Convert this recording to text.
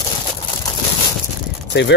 It's a very